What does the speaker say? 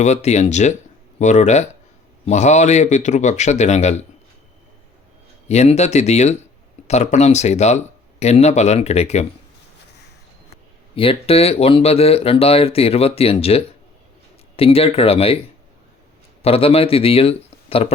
25 வருட மகாலய பித்ருபக்ஷ தினங்கள். எந்த திதியில் தர்ப்பணம் செய்தால் என்ன பலன் கிடைக்கும்? 8/9/2025 திங்கட்கிழமை பிரதம திதியில் தர்ப்பணம்.